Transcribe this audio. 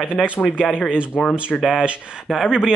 The next one we've got here is Wormster Dash. Now, everybody